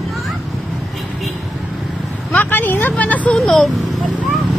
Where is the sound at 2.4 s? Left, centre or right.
Left.